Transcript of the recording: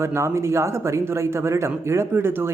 நாமினியாக பரிந்துரைத்தவரிடம் இழப்பீடு தொகை.